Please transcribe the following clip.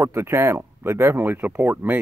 The channel. They definitely support me.